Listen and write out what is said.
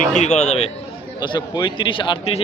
বিক্রি করা যাবে। দর্শক 35 38।